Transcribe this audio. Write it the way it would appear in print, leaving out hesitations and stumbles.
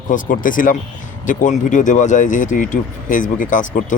খোঁজ করতেছিলাম যে কোন ভিডিও দেওয়া যায়, যেহেতু ইউটিউব ফেসবুকে কাজ করতে।